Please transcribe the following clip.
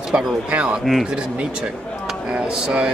bugger all power because it doesn't need to. So.